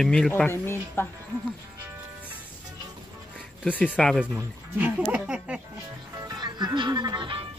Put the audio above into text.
Milpa. O de milpa. Tú sí sabes, Moni.